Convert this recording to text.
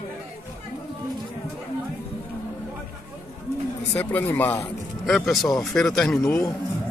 É sempre animado. É, pessoal, a feira terminou.